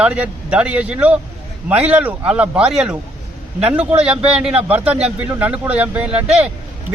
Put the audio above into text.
దాడి చేసిండ్రు. మహిళలు వాళ్ళ భార్యలు నన్ను కూడా చంపేయండి, నా భర్తను చంపిండ్రు, నన్ను కూడా చంపేయండి అంటే.